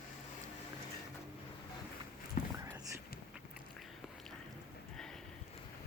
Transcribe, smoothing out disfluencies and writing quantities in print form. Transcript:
Evet.